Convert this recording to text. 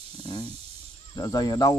Đấy. Dạ dày là đau.